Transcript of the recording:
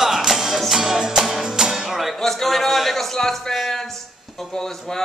All right. What's going on, Nickel Slots fans? Hope all is well.